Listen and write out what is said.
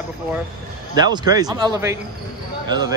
Before. That was crazy. I'm elevating. Elevate.